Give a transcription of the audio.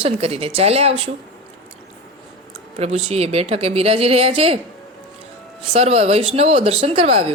દર્શન કરીને ચાલ્યા આવશું. પ્રભુશ્રી એ બેઠકે બિરાજી રહ્યા છે. સર્વ વૈષ્ણવો દર્શન કરવા આવ્યું.